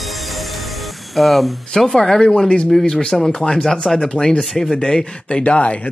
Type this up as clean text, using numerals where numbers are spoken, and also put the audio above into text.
So far, every one of these movies where someone climbs outside the plane to save the day, they die.